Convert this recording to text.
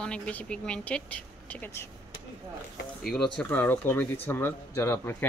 অনেক বেশি পিগমেন্টেড, ঠিক আছে। এগুলো হচ্ছে আপনার আরো কমে দিচ্ছি আমরা, যারা আপনার।